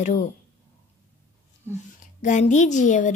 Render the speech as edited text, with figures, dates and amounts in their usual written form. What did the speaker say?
ಗಾಂಧೀಜಿಯವರು.